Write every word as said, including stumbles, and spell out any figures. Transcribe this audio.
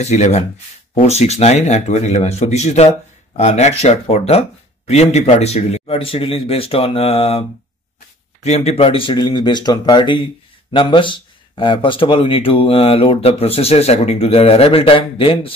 eleven, four, six, nine and two and eleven. So this is the uh, N A T chart for the preemptive priority scheduling. Priority scheduling is based on uh, preemptive priority scheduling is based on priority numbers. Uh, first of all, we need to uh, load the processes according to their arrival time. Then